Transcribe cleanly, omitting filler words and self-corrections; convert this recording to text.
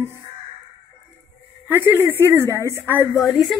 Actually, see this, guys. I've recently.